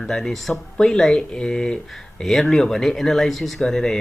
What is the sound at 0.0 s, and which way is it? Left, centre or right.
Speech, centre.